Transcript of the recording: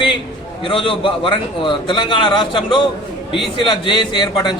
ఈరోజు తెలంగాణ రాష్ట్రంలో బీసీల జేఏసీ ఏర్పాటు.